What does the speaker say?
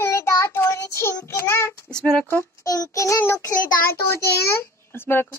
दांत होने इनके ना, इसमें रखो, इनके ना नुकले दांत होते हैं, इसमें रखो।